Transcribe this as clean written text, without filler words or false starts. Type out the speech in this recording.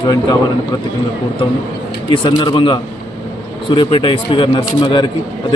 Join కావాలని ప్రత్యేకంగా కోరుతా ఉన్నాం. ఈ సందర్భంగా సూర్యాపేట ఎస్పీ గారు నరసింహ గారికి, అదే.